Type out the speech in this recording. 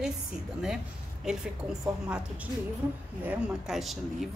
Merecida, né? Ele ficou em formato de livro, né? Uma caixa livro.